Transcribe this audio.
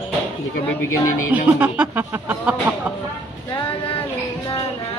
Hindi ka bibigyan ni Ninang mo. Na na na na.